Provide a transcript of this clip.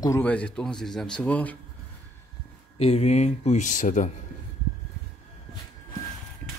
Quru vəziyyətdə olan zirzəmisi var. Evin bu hissədən.